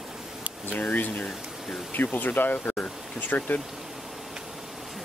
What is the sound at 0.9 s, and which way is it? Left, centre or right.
Speech, left.